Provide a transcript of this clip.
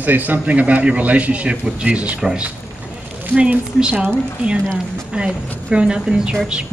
Say something about your relationship with Jesus Christ. My name's Michelle, and I've grown up in the church.